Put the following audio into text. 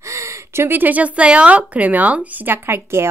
준비되셨어요? 그러면 시작할게요.